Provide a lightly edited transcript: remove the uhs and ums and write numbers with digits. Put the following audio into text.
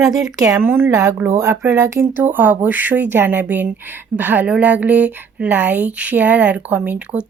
আপনাদের কেমন লাগলো আপনারা কিন্তু অবশ্যই জানাবেন। ভালো লাগলে লাইক, শেয়ার আর কমেন্ট করতে।